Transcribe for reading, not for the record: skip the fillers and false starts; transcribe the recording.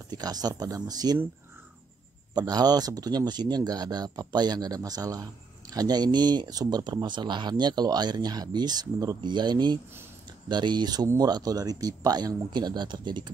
Kasar pada mesin, padahal sebetulnya mesinnya nggak ada apa-apa ya, nggak ada masalah. Hanya ini sumber permasalahannya kalau airnya habis, menurut dia ini dari sumur atau dari pipa yang mungkin ada terjadi.